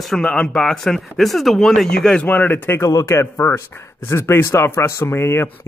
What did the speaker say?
From the unboxing, this is the one that you guys wanted to take a look at first. This is based off WrestleMania.